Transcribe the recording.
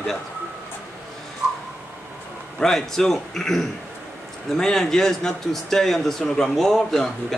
That. Right, so the main idea is not to stay on the sonogram world. You can